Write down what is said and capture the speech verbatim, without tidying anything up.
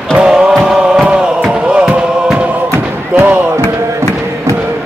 Oh, oh, oh,